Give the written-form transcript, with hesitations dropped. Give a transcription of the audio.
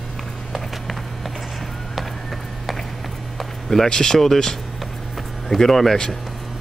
Relax your shoulders and good arm action.